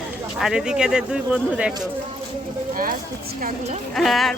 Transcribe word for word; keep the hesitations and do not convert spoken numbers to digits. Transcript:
আর এদিকে এদের দুই বন্ধু দেখো। আর ফুচকাগুলো। হ্যাঁ।